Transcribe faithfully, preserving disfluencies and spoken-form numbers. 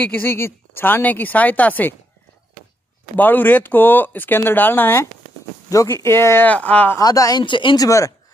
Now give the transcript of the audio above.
किसी की छानने की सहायता से बालू रेत को इसके अंदर डालना है, जो कि आधा इंच इंच भर।